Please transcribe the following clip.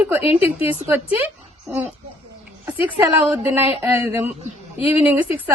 ఇంటికి తీసుకొచ్చి 6 ఎలా అవుద్ది, ఈవినింగ్ 6.